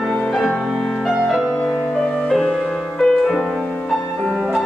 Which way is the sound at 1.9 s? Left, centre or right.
Centre.